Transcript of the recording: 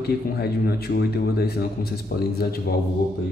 Aqui com o Redmi Note 8 eu vou estar ensinando como vocês podem desativar o Google Play.